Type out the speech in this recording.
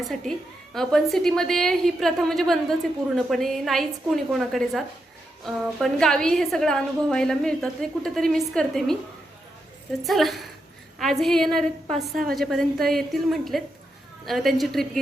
साठी. पण सिटीमध्ये ही प्रथा म्हणजे बंदच आहे पूर्णपणे, नाहीच कोणी कोणाकडे जात. पण गावी हे सगळं अनुभवायला मिळतं, ते कुठेतरी मिस करते मी. तर चला, आज हे येणार आहेत, 5-6 वाजेपर्यंत येतील म्हटलेत. त्यांची ट्रिप.